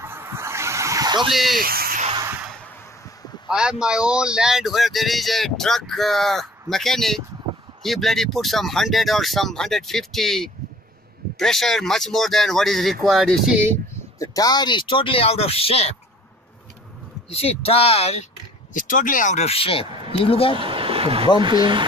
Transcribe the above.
Probably I have my own land where there is a truck mechanic. He bloody put some 100 or some 150 pressure, much more than what is required. You see, the tire is totally out of shape. You see, tire is totally out of shape. You look at the bumping.